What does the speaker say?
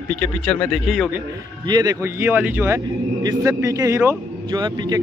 पीके picture में देखे ही होंगे। ये देखो ये वाली जो है, इससे पीके हीरो जो है पीके।